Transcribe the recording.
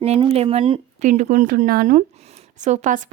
నేను lemon పిండుకుంటున్నాను. So పసుపు.